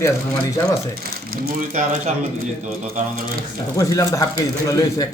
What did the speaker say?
আছে, তোমার হিসাব আছে? মুড়িতে 250 আনলে যেত তো তার আমাদের তো কইছিলাম তো হাফ কেজি, তোমরা লইছো।